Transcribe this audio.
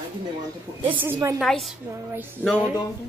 This is my nice one right here. No, don't.